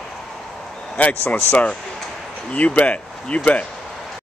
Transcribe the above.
Excellent, sir. You bet. You bet.